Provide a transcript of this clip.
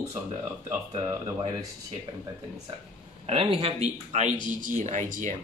Of the virus shape and pattern itself. And then we have the IgG and IgM.